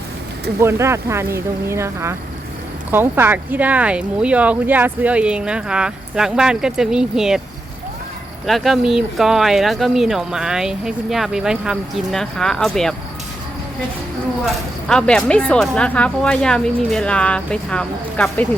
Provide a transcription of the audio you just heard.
อุบลราชธานีตรงนี้นะคะ ของฝากที่ได้หมูยอคุณย่าซื้อเอาเองนะคะ หลังบ้านก็จะมีเห็ด แล้วก็มีกอยแล้วก็มีหน่อไม้ให้คุณย่าไปไว้ทำกินนะคะ เอาแบบไม่สดนะคะ เพราะว่าย่าไม่มีเวลาไปทำกลับไปถึง